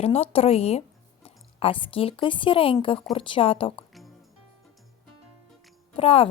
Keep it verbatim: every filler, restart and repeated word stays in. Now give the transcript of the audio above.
Вірно, три. А скільки сіреньких курчаток? Правильно.